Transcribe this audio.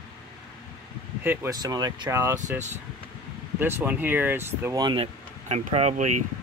Hit with some electrolysis. This one here is the one that I'm probably